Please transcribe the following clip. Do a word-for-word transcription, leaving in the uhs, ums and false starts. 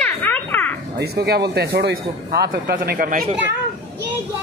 आटा। इसको क्या बोलते हैं? छोड़ो इसको, हाथ टच नहीं करना इसको। क्या?